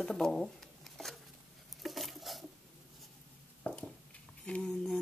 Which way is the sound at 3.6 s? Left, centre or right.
Left.